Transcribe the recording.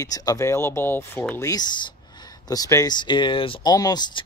Available for lease. The space is almost